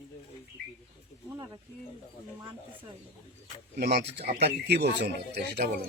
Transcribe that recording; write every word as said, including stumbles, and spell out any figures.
ওনারা কি মানতে চাই? না, মানতে আপনাকে কি বলছে ওনারা সেটা বলেন।